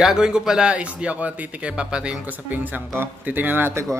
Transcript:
Gagawin ko pala is di ako titikim, papatikim ko sa pinsan ko. Titingnan natin kung